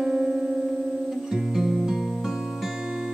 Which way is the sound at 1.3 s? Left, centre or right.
Centre.